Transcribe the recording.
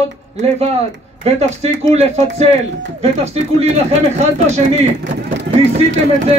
לבד, ותפסיקו לפצל, ותפסיקו להילחם אחד בשני. ניסיתם את זה.